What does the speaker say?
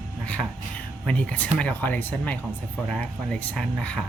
นะคะ วันนี้ก็จะมากับคอลเลกชันใหม่ของ Sephora Collection นะคะ